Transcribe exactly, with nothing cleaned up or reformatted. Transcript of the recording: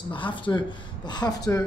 And they have to, they have to.